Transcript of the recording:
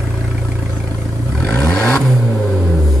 (no speech)